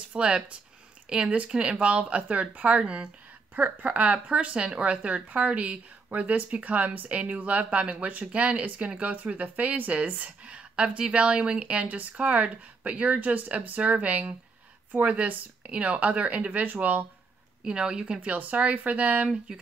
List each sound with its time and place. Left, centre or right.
0.1 s speech: centre
17.6 s a woman's voice: centre